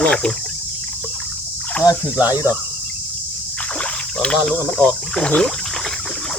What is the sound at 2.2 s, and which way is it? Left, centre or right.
Speech, right.